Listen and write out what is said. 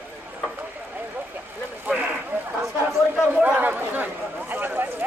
Taskara korika roda.